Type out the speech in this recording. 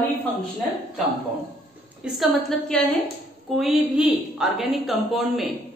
Polyfunctional compound. इसका मतलब क्या है, कोई भी ऑर्गेनिक कंपाउंड में